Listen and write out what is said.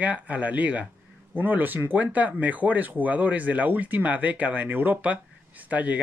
A la liga. Uno de los 50 mejores jugadores de la última década en Europa está llegando.